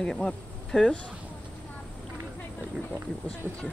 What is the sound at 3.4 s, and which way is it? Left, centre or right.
Speech, centre.